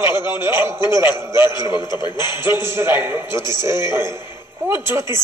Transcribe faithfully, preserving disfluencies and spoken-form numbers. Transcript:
भएको गाउने हो। नाम कसले राख राखिदिनु भएको तपाईँको? ज्योतिषले राखेको। ज्योतिष ए। को ज्योतिष?